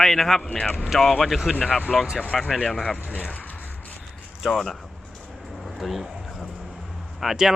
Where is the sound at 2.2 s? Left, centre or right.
Left.